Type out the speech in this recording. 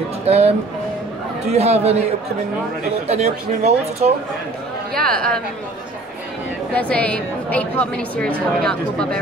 Do you have any upcoming roles at all? Yeah, there's a 8-part miniseries coming out called Barbarian.